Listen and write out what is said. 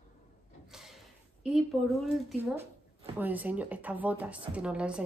Y por último, os enseño estas botas que no las he enseñado.